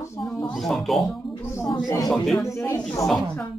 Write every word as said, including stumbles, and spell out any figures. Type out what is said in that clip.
Nous sentons, vous sentez, ils sentent.